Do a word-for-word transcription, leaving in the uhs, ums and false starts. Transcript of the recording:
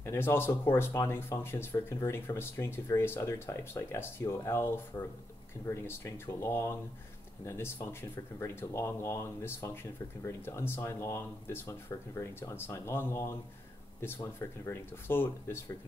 And there's also corresponding functions for converting from a string to various other types, like S T O L for converting a string to a long, and then this function for converting to long long, this function for converting to unsigned long, this one for converting to unsigned long long, this one for converting to float, this for